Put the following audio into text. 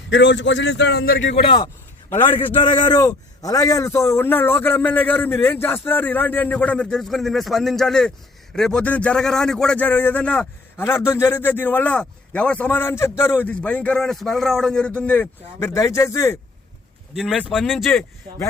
ఈ రోజు క్వశ్చన్ ఇస్తున్నాను అందరికీ కూడా. మల్లాడి కృష్ణారావు గారు, అలాగే ఉన్న లోకల్ ఎమ్మెల్యే గారు, మీరు ఏం చేస్తున్నారు? ఇలాంటివన్నీ కూడా మీరు తెలుసుకుని దీని మీద స్పందించాలి. రేపు పొద్దున జరగరాని కూడా ఏదైనా అనర్థం జరిగితే దీనివల్ల ఎవరు సమాధానం చెప్తారు? ఇది భయంకరమైన స్మెల్ రావడం జరుగుతుంది. మీరు దయచేసి దీని మీద స్పందించి.